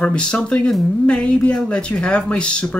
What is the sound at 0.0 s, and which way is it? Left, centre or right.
Speech, centre.